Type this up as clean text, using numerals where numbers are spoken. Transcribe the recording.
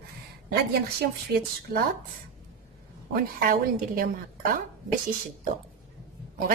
غادي نخشيهم في شوية الشكلاط ونحاول ندير لهم هكا باش يشدوا.